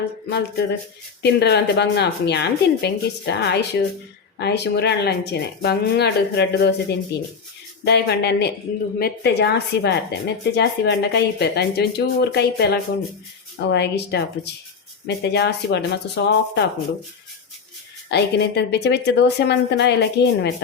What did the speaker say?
ಮಲ್ತದ ತಿನ್ರಲಂತೆ ಬಂಗ ಆಪುಂಡು. ಯಾನ್ ತಿನ್ಪೆ, ಎಂಕ್ ಇಷ್ಟ. ಆಯುಷ್ ಆಯುಷ್ ಮುರಣ್ಲಂಚೆನೆ ಬಂಗಡು ರಡ್ಡು ದೋಸೆ ತಿಂತೀನಿ. ದಾಯಿ ಪಂಡ ಉಂದು ಮೆತ್ತೆ ಜಾಸ್ತಿ ಬಾರ್ದೆ, ಮೆತ್ತೆ ಜಾಸ್ತಿ ಪಂಡ ಕೈಪೆ ಅಂಚ ಒಂಚೂರು ಕೈಪೆಲ ಕೊಂಡು ಅವು ಆಯ್ಗೆ ಇಷ್ಟ ಆಪುಜಿ. ಮೆತ್ತೆ ಜಾಸ್ತಿ ಪಾಡ್ದೆ ಮಸ್ತ್ ಸಾಫ್ಟ್ ಆಪುಂಡು. ಐಕ್ ನೆತ್ತ ಬೆಚ್ಚ ಬೆಚ್ಚ ದೋಸೆ ಮಂತನ ಎಲ್ಲ ಕೇನು ಮೆತ್ತ.